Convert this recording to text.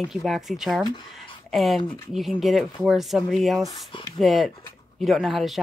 You BoxyCharm, and you can get it for somebody else that you don't know how to shop.